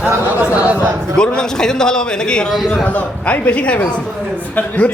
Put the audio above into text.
গরুর মাংস খাইছেন তো ভালোভাবে নাকি? আমি বেশি খাই ফেলছি।